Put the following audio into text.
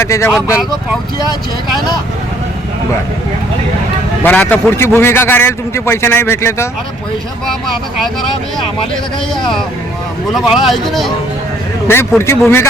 त्याच्याबद्दल? माझं पावती आहे, चेक आहे ना. बरं बरं, आता पुढची भूमिका काय राहील तुमचे पैसे नाही भेटले तर? अरे पैसे बा, मग आता काय करा मी, आम्हाला तर काही मुलं बाळं आहे की नाही? नाही, पुढची भूमिका.